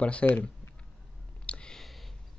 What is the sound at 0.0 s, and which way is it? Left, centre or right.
Speech, left.